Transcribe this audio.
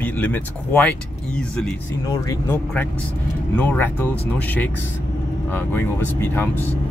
Speed limits quite easily. See, no cracks, no rattles, no shakes going over speed humps.